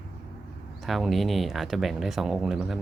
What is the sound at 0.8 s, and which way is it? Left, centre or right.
Speech, centre.